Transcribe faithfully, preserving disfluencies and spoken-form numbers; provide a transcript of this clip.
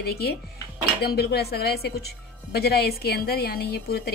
देखिए एकदम बिल्कुल ऐसा लग रहा है ऐसे कुछ बज रहा है इसके अंदर, यानी ये पूरे तरीके।